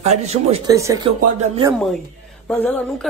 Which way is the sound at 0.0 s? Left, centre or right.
Right.